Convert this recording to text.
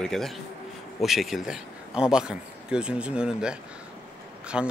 Bölgede o şekilde. Ama bakın gözünüzün önünde.